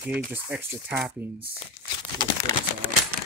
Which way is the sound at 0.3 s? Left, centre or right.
Centre.